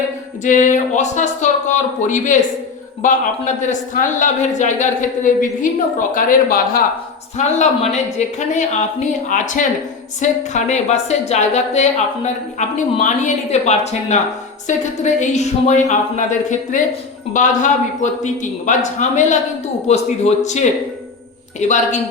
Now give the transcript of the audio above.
যে অস্বাস্থ্যকর পরিবেশ বা আপনাদের স্থান লাভের জায়গার ক্ষেত্রে বিভিন্ন প্রকারের বাধা। স্থান লাভ মানে যেখানে আপনি আছেন সেখানে বা সে জায়গাতে আপনি মানিয়ে নিতে পারছেন না, সেক্ষেত্রে এই সময় আপনাদের ক্ষেত্রে বাধা, বিপত্তি কিংবা ঝামেলা কিন্তু উপস্থিত হচ্ছে। এবার কিন্তু।